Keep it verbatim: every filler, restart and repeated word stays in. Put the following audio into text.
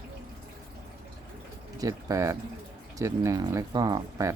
เจ็ดแปด เจ็ดหนึ่ง แล้วก็แปด